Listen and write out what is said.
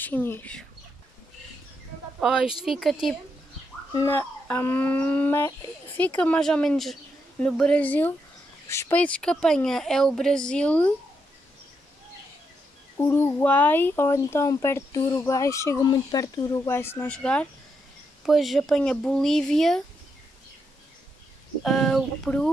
Chinês. Oh, isto fica tipo fica mais ou menos no Brasil. Os países que apanha é o Brasil, Uruguai, ou então perto do Uruguai, chega muito perto do Uruguai se não chegar. Depois apanha Bolívia, o Peru.